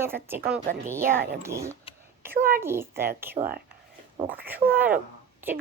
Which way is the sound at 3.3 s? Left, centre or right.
Right.